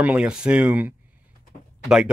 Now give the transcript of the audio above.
Normally assume like.